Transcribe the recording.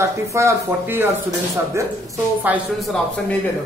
35 or 40 students are there. So 5 students are absent maybe.